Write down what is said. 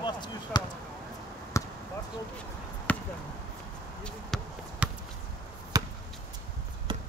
Baskı oldu.